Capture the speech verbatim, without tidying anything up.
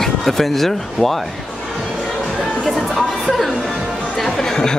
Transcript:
Avenger? Why? Because it's awesome. Definitely.